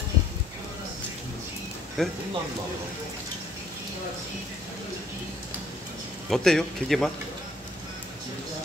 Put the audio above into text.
예? 어때요? 개게 맛?